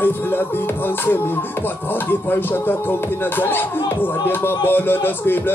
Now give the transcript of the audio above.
Rifle a beat and semi. But 45 shot a thump in a jelly. Boy, them a ball and a scream.